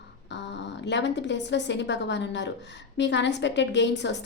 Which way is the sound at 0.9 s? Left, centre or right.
Left.